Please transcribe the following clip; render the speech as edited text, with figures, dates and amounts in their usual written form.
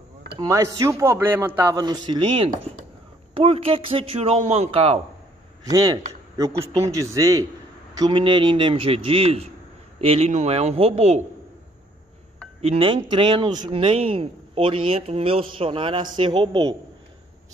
Mas se o problema estava nos cilindros, por que que você tirou o mancal? Gente, eu costumo dizer que o mineirinho da MG Diesel, ele não é um robô. E nem treino, nem oriento o meu funcionário a ser robô.